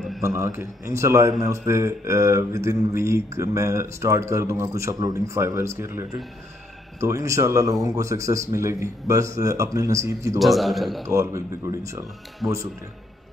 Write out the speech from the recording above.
बना के इंशाल्लाह मैं उस पर with in week मैं स्टार्ट कर दूंगा कुछ अपलोडिंग फाइवर्स के रिलेटेड, तो इंशाल्लाह लोगों को सक्सेस मिलेगी। बस अपने नसीब की दुआ करें तो all will be good इंशाल्लाह। बहुत शुक्रिया।